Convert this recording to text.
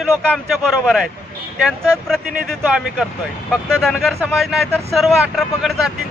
लोक आमच्या बरोबर आहेत, त्यांचंच प्रतिनिधित्व आम्ही करतोय. फक्त धनगर समाज नाही तर सर्व 18 पगड जातींचे.